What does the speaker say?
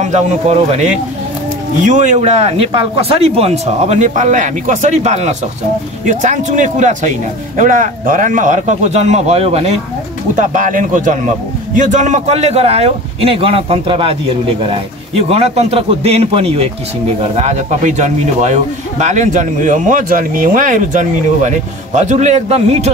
सम्झाउनु पर्यो भने यो एउटा नेपाल कसरी बन्छ, अब नेपाललाई हामी कसरी बाल्न सक्छौँ, यो चान्चुने कुरा छैन। एउटा धरानमा हर्कको जन्म भयो भने उता बालेनको जन्म भयो। यो जन्म कसले गरायो? यिनै गणतन्त्रवादीहरूले गराए। यो गणतन्त्रको then पनि हो एक किसिमले गर्दा। आज तपाईँ जन्मिनु भयो, बालेन जन्मियो, म जन्मिएँ, उहाँहरू जन्मिनु हो भने हजुरले एकदम मिठो।